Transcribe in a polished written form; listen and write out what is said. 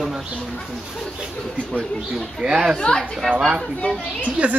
Hemos visto el tipo de cultivo que hacen, el trabajo y todo. Sí, ya se